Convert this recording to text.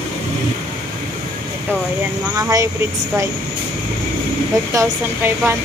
Ito, ayan, mga hybrid bike. 5,500.